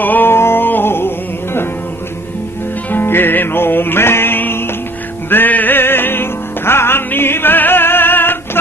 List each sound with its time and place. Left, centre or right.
0.0 s music: left
2.9 s music: left